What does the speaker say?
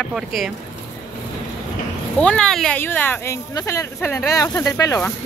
Porque una le ayuda, no se le enreda bastante el pelo, ¿va?